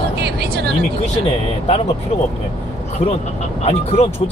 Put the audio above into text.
이미 끝이네. 다른 거 필요가 없네. 그런, 아니 그런 조직.